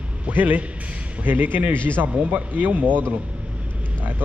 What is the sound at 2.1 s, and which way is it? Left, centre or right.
Speech, right.